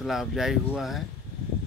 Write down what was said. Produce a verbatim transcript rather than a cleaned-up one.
अफजाई हुआ है।